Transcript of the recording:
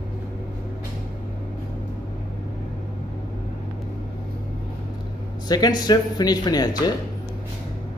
Second step finish பண்ணியாச்சு.